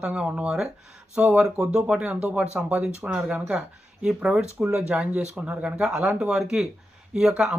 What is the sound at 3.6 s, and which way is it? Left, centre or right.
Speech, centre.